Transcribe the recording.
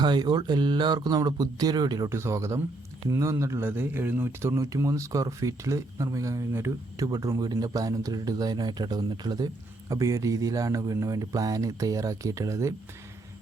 Hi all, എല്ലാവർക്കും നമ്മുടെ പുതിയൊരു വീഡിയോയിലോട്ട് സ്വാഗതം. ഇന്ന് വന്നിട്ടുള്ളത് 793 സ്ക്വയർ ഫീറ്റിൽ നിർമ്മിക്കാൻ കഴിയുന്നൊരു 2 ബെഡ്റൂം വീടിന്റെ പ്ലാനും 3D ഡിസൈനുമായിട്ടാണ് വന്നിട്ടുള്ളത്. അപ്പോൾ ഈ ഒരു രീതിയിലാണ് വീടിന് വേണ്ടി പ്ലാൻ തയ്യാറാക്കിയിട്ടുള്ളത്.